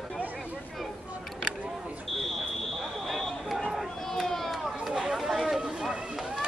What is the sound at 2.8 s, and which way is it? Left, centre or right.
Fire alarm, centre.